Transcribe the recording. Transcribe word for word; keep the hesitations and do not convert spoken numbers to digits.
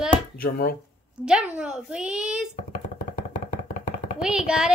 Drum roll. Drum roll, please. We got